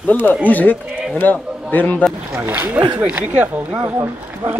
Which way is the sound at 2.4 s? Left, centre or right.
Right.